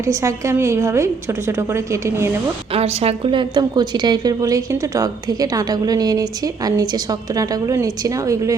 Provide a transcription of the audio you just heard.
শাককে আমি এইভাবেই ছোট ছোট করে কেটে নিয়ে নেব। আর শাকগুলো একদম কচি টাইপের বলেই কিন্তু টক থেকে ডাঁটাগুলো নিয়ে নিচ্ছি, আর নিচে শক্ত ডাঁটাগুলো নিচ্ছি না, ওইগুলো।